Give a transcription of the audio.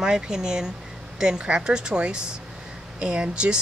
My opinion, than Crafter's Choice, and just